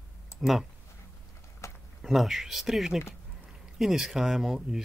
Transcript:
Na naš strežnik in izhajamo iz.